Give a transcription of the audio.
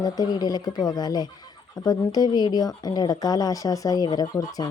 ഇന്നത്തെ വീഡിയോയിലേക്ക് പോകാം അല്ലേ. അപ്പോൾ ഇന്നത്തെ വീഡിയോ എന്റെ ഇടക്കാല ആശ്വാസമായി ഇവരെക്കുറിച്ചാണ്.